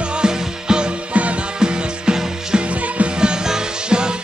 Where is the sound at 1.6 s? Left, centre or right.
Centre.